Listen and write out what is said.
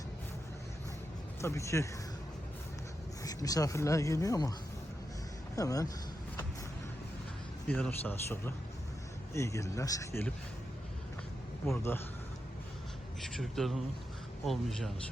Tabii ki küçük misafirler geliyor ama hemen bir yarım saat sonra ilgililer gelip burada küçük çocukların olmayacağını.